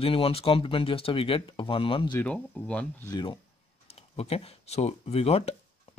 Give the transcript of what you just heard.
దీన్ని once complement చేస్తే we get 1 1 0 1 0. Okay, so we got.